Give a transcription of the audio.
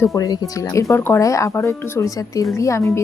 করে রেখেছিলাম। এরপর কড়াই আবারও একটু সরিষার তেল দিয়ে আমি বেশ